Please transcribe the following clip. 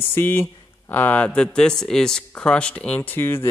See that this is crushed into